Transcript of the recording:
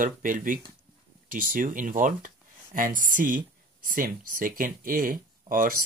Pelvic tissue involved, and C, same second A or.